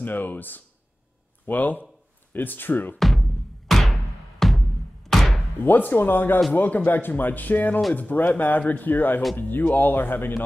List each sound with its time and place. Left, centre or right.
0.0 s speech: left
3.0 s music: centre
5.6 s speech: left